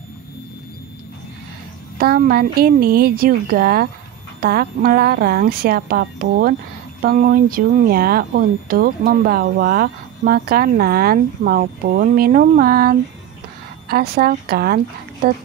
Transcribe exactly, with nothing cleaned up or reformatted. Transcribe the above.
Taman ini juga tak melarang siapapun pengunjungnya untuk membawa makanan maupun minuman, asalkan tetap.